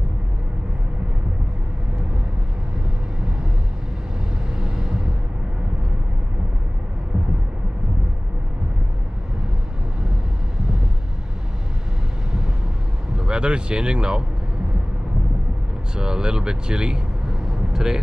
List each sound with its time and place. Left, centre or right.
4.6 s vehicle: centre
13.2 s speech: right
15.9 s speech: centre